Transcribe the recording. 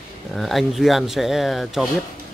Anh Duy An sẽ cho biết.